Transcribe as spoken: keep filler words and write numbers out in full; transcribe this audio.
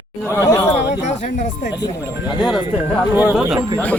ಅದೇ ರಸ್ತೆ ಅಲ್ಲಿ.